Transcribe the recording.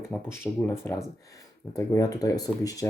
Na poszczególne frazy. Dlatego ja tutaj osobiście